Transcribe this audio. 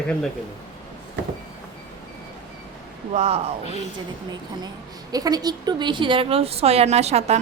দেখেন না কেন। ওয়াও, এই যে দেখুন এখানে এখানে একটু বেশি, যারা 6 আনা 7 আনা।